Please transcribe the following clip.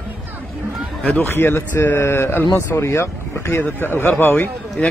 هادو خيالة المنصوريه بقيادة الغرباوي.